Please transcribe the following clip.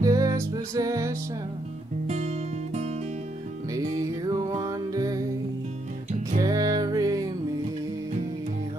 Disposition. May you one day carry me.